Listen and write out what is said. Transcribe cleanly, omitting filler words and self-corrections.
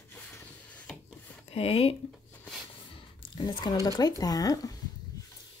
Okay, and it's gonna look like that.